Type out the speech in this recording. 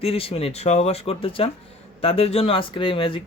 30 minute সহবাস করতে চান, তাদের জন্য আজকের এই ম্যাজিক।